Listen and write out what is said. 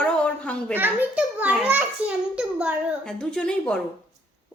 ওর ভাঙবে না। আমি তো বড় আছি, আমি তো বড়। হ্যাঁ, দুজনেই বড়।